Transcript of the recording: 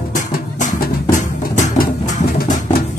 (no speech)